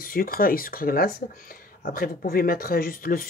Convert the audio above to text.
Sucre et sucre glace. Après, vous pouvez mettre juste le